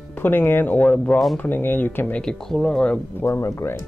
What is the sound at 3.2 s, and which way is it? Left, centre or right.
Speech, left.